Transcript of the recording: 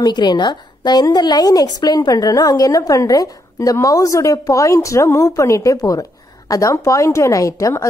காமிக்கிறேன்னா, நான் எந்த line explain பண்றேனோ அங்க என்ன பண்றேன், இந்த மவுஸோடைய பாயிண்டரை மூவ் பண்ணிட்டே போறேன். அதான் point an item.